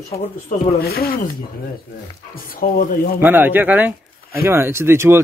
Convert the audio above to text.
Shogird ustoz bo'lamiz bir-birimizga. Issiq havoda, yomg'ir. Mana aka qarang. Aka mana ichida.